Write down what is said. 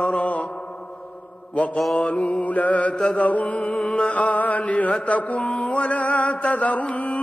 وقالوا لا تذرن آلهتكم ولا تذرن.